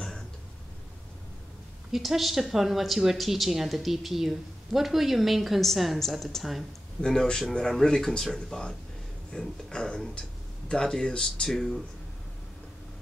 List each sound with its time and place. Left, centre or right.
1.9 s speech: centre
7.2 s speech: centre